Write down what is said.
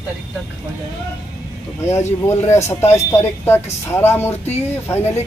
तारीख तक हो जाएगा। तो भैया जी बोल रहे हैं 27 तारीख तक सारा मूर्ति फाइनली।